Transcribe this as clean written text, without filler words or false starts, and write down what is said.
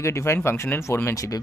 Define functional ফোরম্যানশিপে।